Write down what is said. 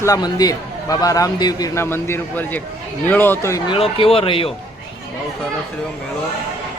મંદિર, બાબા રામદેવ પીરના મંદિર ઉપર જે મેળો હતો એ મેળો કેવો રહ્યો? બહુ સરસ રહ્યો મેળો.